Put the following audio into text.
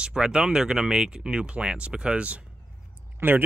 Spread them, they're going to make new plants because they're